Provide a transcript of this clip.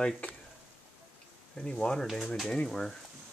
Like any water damage anywhere.